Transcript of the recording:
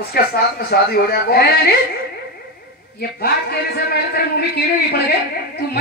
उसके साथ में शादी हो जाए। ये बात कहने से पहले तेरे मुंह में कीड़े नहीं पड़ गए। तू।